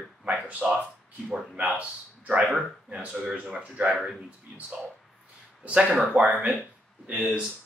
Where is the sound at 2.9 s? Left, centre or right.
Centre.